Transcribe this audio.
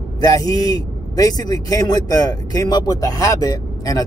That he basically came up with the habit and a